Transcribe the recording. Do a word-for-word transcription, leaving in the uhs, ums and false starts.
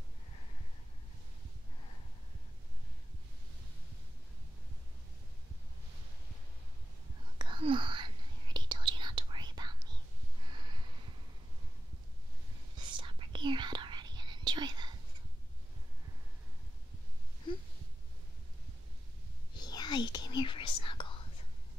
Oh, come on. I already told you not to worry about me. Just stop breaking your head already and enjoy this. Hmm? Yeah, you came here for snuggles.